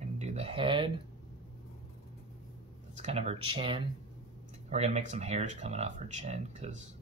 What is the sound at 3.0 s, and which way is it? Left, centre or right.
Speech, right.